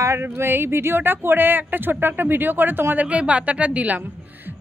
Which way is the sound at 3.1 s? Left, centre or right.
Right.